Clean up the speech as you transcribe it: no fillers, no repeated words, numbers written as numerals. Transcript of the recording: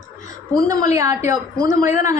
Poonamallee RTO, Poonamallee தான் நாங்கள்.